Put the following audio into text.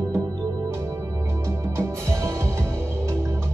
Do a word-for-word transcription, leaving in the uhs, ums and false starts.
(no speech)